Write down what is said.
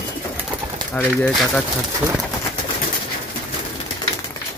আর এই জায়গায় কাকা ছাড়ছে।